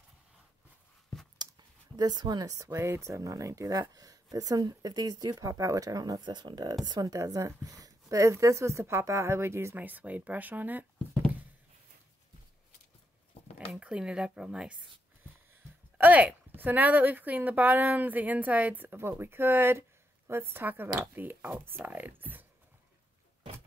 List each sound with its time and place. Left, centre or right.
2.0 s speech: right
6.2 s a woman's voice: right
9.8 s a woman's voice: right
13.7 s speech: centre
16.0 s a woman's voice: centre